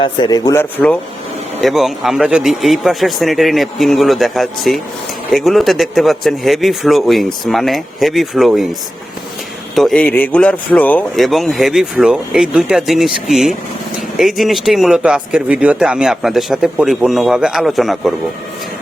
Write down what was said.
আছে regular flow, এবং আমরা যদি এই পাশের স্যানিটারি ন্যাপকিনগুলো দেখাচ্ছি, এগুলোতে দেখতে পাচ্ছেন heavy flow wings, মানে heavy flow wings. তো এই রেগুলার ফ্লো এবং হেভি ফ্লো এই দুইটা জিনিস কি, এই জিনিসটাই মূলত আজকের ভিডিওতে আমি আপনাদের সাথে পরিপূর্ণভাবে আলোচনা করব।